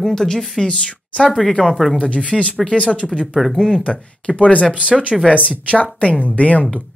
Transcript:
Pergunta difícil. Sabe por que é uma pergunta difícil? Porque esse é o tipo de pergunta que, por exemplo, se eu tivesse te atendendo,